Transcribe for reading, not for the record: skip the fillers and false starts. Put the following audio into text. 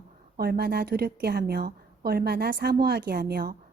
얼마나 두렵게 하며 얼마나 사모하게 하며.